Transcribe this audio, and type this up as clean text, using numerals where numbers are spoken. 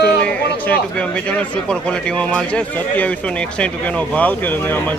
61 રૂપિયામાં વેચાણો. સુપર ક્વોલિટીમાં માલ છે. 2761 રૂપિયાનો ભાવ થયો. તમે આ માલ.